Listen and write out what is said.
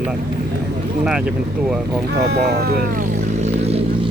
น่าจะเป็นตัวของทบด้วย